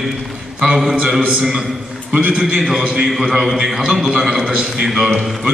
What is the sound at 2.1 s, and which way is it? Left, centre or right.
Speech, right.